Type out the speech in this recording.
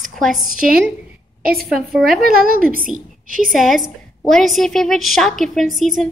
Question is from Forever Lalaloopsy. She says, what is your favorite Shopkin from season